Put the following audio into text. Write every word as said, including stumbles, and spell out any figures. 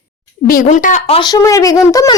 বেগুনটা অসময়ের বেগুন তো, মানে।